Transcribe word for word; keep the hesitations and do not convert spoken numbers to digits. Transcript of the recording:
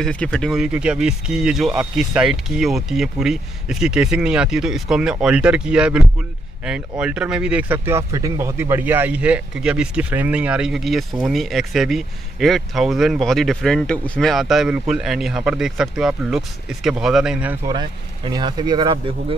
इसकी फिटिंग हुई, क्योंकि अभी इसकी ये जो आपकी साइड की ये होती है पूरी, इसकी केसिंग नहीं आती है, तो इसको हमने ऑल्टर किया है बिल्कुल। एंड ऑल्टर में भी देख सकते हो आप फिटिंग बहुत ही बढ़िया आई है, क्योंकि अभी इसकी फ्रेम नहीं आ रही, क्योंकि ये Sony X A B eight thousand बहुत ही डिफरेंट उसमें आता है बिल्कुल। एंड यहाँ पर देख सकते हो आप लुक्स इसके बहुत ज़्यादा इन्हेंस हो रहे हैं। एंड यहाँ से भी अगर आप देखोगे।